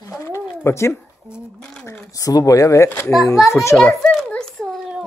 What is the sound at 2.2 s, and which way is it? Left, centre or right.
A child's voice, left.